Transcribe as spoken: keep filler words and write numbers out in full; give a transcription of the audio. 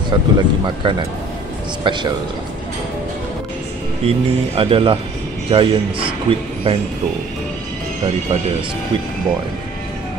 Satu lagi makanan special. Ini adalah Giant Squid Bento daripada Squid Boy.